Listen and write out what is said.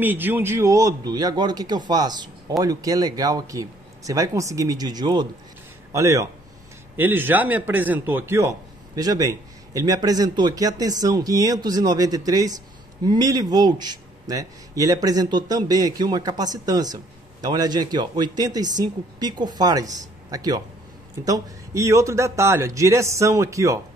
Medir um diodo. E agora o que que eu faço? Olha o que é legal aqui. Você vai conseguir medir o diodo? Olha aí, ó. Ele já me apresentou aqui, ó. Veja bem, ele me apresentou aqui a tensão 593 milivolts, né? E ele apresentou também aqui uma capacitância. Dá uma olhadinha aqui, ó, 85 picofarads. Aqui, ó. Então, e outro detalhe, ó, direção aqui, ó.